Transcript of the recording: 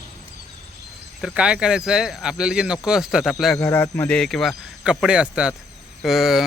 तर काय करायचं आहे, आपल्याला जे नको असतात आपल्या घरातमध्ये किंवा कपडे असतात.